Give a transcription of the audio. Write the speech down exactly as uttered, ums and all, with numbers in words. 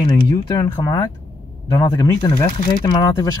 Een U-turn gemaakt. Dan had ik hem niet in de weg gezeten, maar dan had hij waarschijnlijk.